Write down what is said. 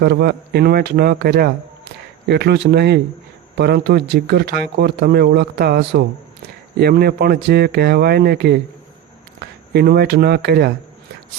ન કર્યા. એટલું જ નહીં, પરંતુ જીગર ઠાકોર તમે ઓળખતા હશો, એમને પણ જે કહેવાય ને કે ઇન્વાઇટ ન કર્યા.